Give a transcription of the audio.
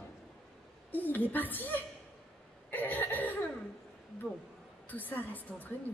Il est parti. Bon, tout ça reste entre nous.